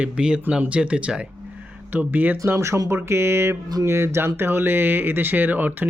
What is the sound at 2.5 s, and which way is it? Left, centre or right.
Speech, right.